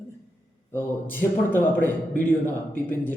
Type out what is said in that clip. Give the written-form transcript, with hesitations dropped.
જે પણ તમે આપણે બીડીઓના પીપીની જે.